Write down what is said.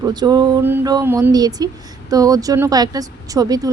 প্রচণ্ড মন দিয়েছি। তো ওর জন্য কয়েকটা ছবি।